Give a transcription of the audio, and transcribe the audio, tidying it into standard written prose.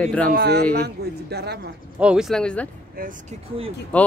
Drums, language, Darama. Oh, which language is that? It's Kikuyu. Oh.